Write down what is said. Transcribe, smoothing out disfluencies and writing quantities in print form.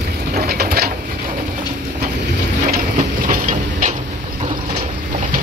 (no speech)